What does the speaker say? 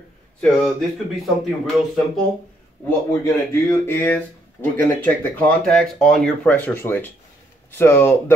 So this could be something real simple. What we're gonna do is we're gonna check the contacts on your pressure switch. So the